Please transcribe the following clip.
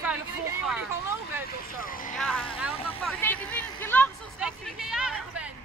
Vuile vlogger. Van Loo bent of zo. Ja, want dan betekent niet dat je langs ons Denk je dat je jarig bent?